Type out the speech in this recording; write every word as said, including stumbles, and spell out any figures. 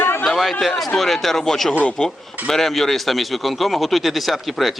Давайте створюйте робочу групу, беремо юриста міськвиконкому, готуйте десятки проєктів.